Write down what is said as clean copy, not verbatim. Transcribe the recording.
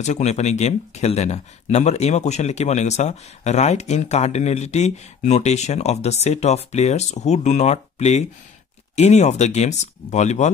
चाहिँ कुनै पनि गेम खेल्दैन। नम्बर एमा क्वेसनले के भनेको छ? Write in cardinality notation of the set of players who do not play any of the games volleyball.